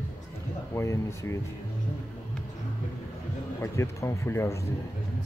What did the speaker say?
Военный цвет. Пакет камуфляж deydi.